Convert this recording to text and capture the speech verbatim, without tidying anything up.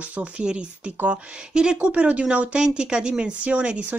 Fieristico. Il recupero di un'autentica dimensione di